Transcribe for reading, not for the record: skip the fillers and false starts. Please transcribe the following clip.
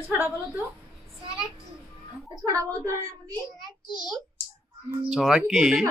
ছড়া বলো তো। ছড়া বলো তো রায়ামণি। ছড়া কি?